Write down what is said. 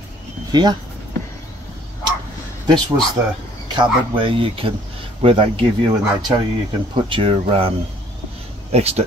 Here, this was the cupboard where they give you and they tell you you can put your extra.